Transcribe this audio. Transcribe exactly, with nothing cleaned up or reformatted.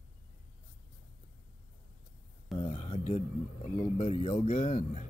Uh, I did a little bit of yoga and